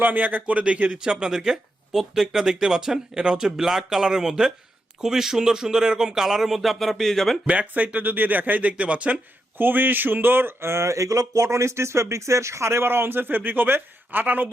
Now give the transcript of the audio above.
আমি এক এক করে দেখিয়ে দিচ্ছি আপনাদেরকে। প্রত্যেকটা দেখতে পাচ্ছেন, এটা হচ্ছে ব্ল্যাক কালারের মধ্যে, খুবই সুন্দর সুন্দর এরকম কালারের মধ্যে আপনারা পেয়ে যাবেন। ব্যাক সাইডটা যদি দেখাই, দেখতে পাচ্ছেন খুবই সুন্দর। এগুলো কটন স্টিচ ফেব্রিক্সের 12.5 আউন্সের ফেব্রিক হবে, 98।